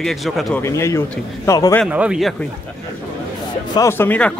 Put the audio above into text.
Gli ex giocatori, mi aiuti. No, Governa va via qui. Fausto, mi raccomando.